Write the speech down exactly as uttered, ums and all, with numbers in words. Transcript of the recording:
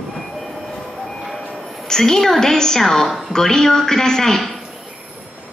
次の電車をご利用ください。